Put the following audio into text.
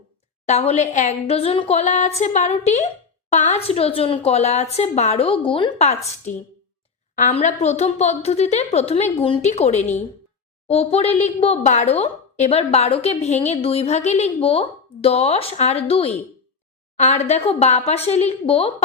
তাহলে এক ডজন কলা আছে 12টি, 5 ডজন কলা আছে 12 গুণ 5টি। আমরা প্রথম পদ্ধতিতে প্রথমে গুণটি করে নিই। ওপরে লিখব 12, এবার 12কে ভেঙে দুই ভাগে লিখব 10 আর 2। আর দেখো বা পাশে লিখব।